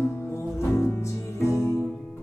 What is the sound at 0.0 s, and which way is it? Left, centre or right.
Music, left.